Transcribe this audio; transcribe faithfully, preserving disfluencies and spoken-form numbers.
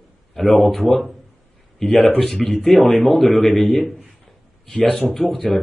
Alors en toi, il y a la possibilité, en l'aimant, de le réveiller, qui à son tour te réveillera.